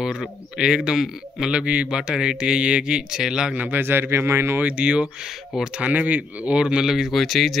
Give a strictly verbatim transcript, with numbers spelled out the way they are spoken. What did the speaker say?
और एकदम मतलब कि बाटा रेट यही है कि छः लाख नब्बे हज़ार रुपया मायने वही दियो। और थाने भी और मतलब कि कोई चीज़।